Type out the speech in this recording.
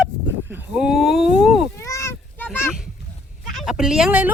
โอ้โห เอาไปเลี้ยงเลยลูก